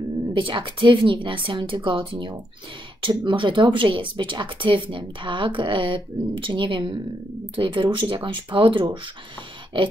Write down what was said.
być aktywni w następnym tygodniu, czy może dobrze jest być aktywnym, tak? Czy nie wiem, tutaj wyruszyć jakąś podróż.